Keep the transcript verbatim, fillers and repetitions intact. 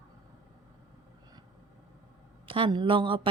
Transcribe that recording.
ท่านลองเอาไป